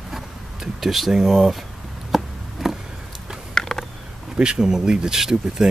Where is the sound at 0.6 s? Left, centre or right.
Centre.